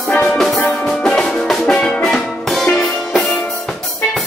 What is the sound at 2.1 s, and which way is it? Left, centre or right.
Music, centre.